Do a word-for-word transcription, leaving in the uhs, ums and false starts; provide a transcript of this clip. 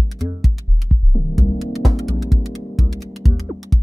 (no speech)